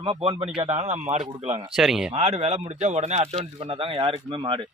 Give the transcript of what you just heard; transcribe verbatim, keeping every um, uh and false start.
Phone பண்ணி கேட்டாங்கன்னா நம்ம மாடு கொடுக்கலாங்க. சரிங்க. மாடு விலை முடிச்சா உடனே அட்வான்ஸ் பண்ணாதாங்க யாருக்குமே மாடு.